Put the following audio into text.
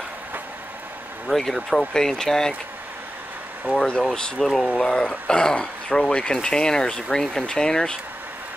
Regular propane tank or those little throwaway containers, the green containers.